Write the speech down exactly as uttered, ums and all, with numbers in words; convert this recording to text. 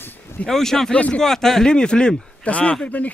اوشان فیلم گواتا. فیلم فیلم. تصویر.